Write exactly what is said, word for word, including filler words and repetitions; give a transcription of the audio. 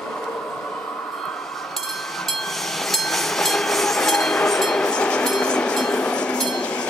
(no speech)